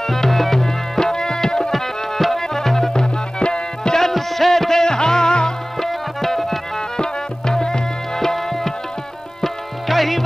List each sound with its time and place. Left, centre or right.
0.0 s music: centre
1.7 s music: centre
2.9 s tabla: left
3.9 s music: centre
5.8 s tabla: centre
7.0 s tabla: centre
9.4 s music: centre